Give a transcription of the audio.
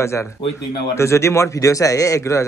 হাজাৰ। উইথ 2 মাহ। তো যদি মোৰ ভিডিঅ' চাই আহে, 11,000।